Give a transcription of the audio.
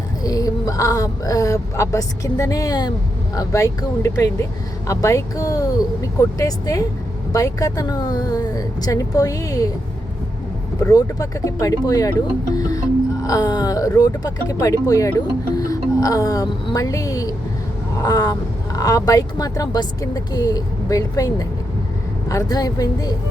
ఆ బస్ కిందనే బైక్ ఉండిపోయింది. ఆ బైకుని కొట్టేస్తే బైక్ అతను చనిపోయి రోడ్డు పక్కకి పడిపోయాడు. రోడ్డు పక్కకి పడిపోయాడు. మళ్ళీ ఆ బైక్ మాత్రం బస్ కిందకి వెళ్ళిపోయిందండి. అర్థమైపోయింది.